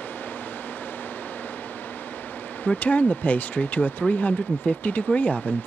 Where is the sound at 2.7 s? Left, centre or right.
Left.